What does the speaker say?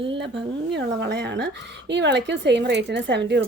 നല്ല ഭംഗിയുള്ള വളയാണ്. ഈ വളയ്ക്കും സെയിം റേറ്റിന് 70.